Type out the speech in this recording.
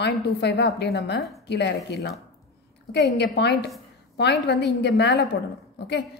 0.25 அப்படியே நம்ம கீழே இறக்கிடலாம். ஓகே, இங்கே பாயிண்ட் வந்து இங்கே மேலே போடணும். ஓகே.